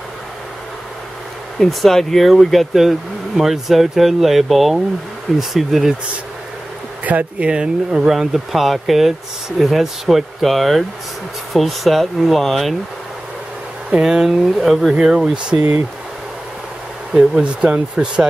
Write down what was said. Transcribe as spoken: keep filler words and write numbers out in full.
Inside here we got the Marzotto label. You see that it's cut in around the pockets. It has sweat guards. It's full satin lined. And over here we see it was done for